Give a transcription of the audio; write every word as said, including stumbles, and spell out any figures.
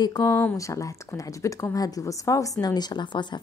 وان شاء الله تكون عجبتكم هذه الوصفة، واستنوني ان شاء الله في.